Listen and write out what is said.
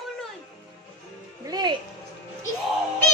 Dali.